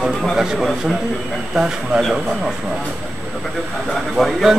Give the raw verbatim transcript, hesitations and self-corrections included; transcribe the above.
ପ୍ରକାଶ କରୁଛନ୍ତି, ତାହା ଶୁଣାଯାଉ ବା ନ ଶୁଣାଯାଉ। ବର୍ତ୍ତମାନ।